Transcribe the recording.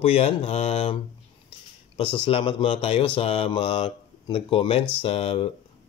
Po yan, pasasalamat muna tayo sa mga nag-comments sa